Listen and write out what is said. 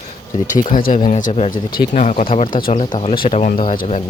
যদি ঠিক হয়ে যায় ভেঙে যাবে, আর যদি ঠিক না হয় কথাবার্তা চলে তাহলে সেটা বন্ধ হয়ে যাবে।